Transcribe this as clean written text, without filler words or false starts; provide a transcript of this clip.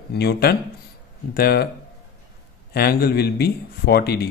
Newton. The angle will be 40 degree.